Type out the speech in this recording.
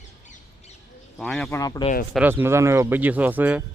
તો અહીંયા પણ આપણે સરસ મજાનો એવો બગીચો છે.